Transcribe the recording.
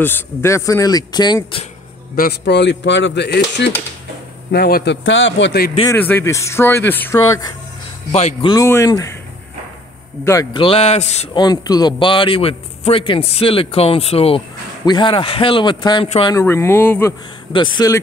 It's definitely kinked. That's probably part of the issue. Now at the top, what they did is they destroyed this truck by gluing the glass onto the body with freaking silicone. So we had a hell of a time trying to remove the silicone.